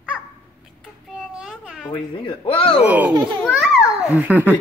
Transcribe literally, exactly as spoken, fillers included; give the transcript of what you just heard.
What do you think of it? Whoa! Whoa!